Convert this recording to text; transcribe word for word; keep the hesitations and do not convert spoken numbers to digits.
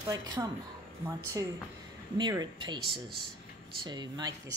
They come, my two mirrored pieces to make this.